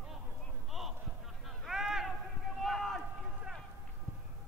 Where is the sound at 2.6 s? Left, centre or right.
Centre.